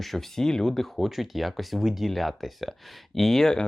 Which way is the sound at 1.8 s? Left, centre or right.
Centre.